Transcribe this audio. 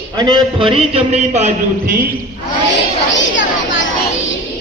અને ફરી જમણી બાજુથી.